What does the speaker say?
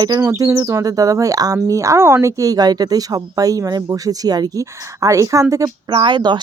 এটার মধ্যে কিন্তু তোমাদের দাদাভাই, আমি আরও অনেকে এই গাড়িটাতেই সবাই মানে বসেছি আর কি। আর এখান থেকে প্রায় 10।